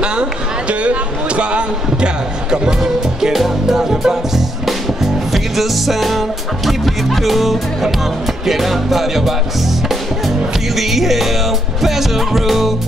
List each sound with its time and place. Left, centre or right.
0.0 s speech: right
2.8 s music: centre
10.8 s music: centre